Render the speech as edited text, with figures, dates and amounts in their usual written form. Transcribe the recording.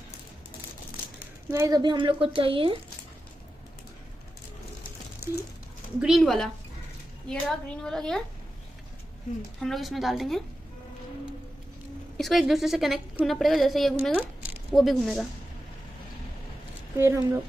Guys अभी हम लोग को चाहिए ग्रीन वाला। ये रहा ग्रीन वाला गियर, हम लोग इसमें डाल देंगे। इसको एक दूसरे से कनेक्ट होना पड़ेगा, जैसे ये घूमेगा वो भी घूमेगा। फिर हम लोग।